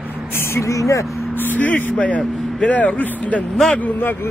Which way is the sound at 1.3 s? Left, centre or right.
Left.